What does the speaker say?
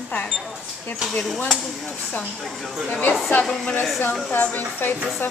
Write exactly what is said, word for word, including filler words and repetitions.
Que é para ver o ângulo de torção, para ver se a aglomeração está bem feita, se.